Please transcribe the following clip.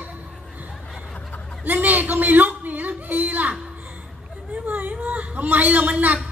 และนี่ก็ไม่ลุกหนีสักทีล่ะ ไม่ไหวว่ะ ทำไมล่ะมันหนัก